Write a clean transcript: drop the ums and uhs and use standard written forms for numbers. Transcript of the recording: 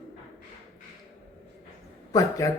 പച്ച.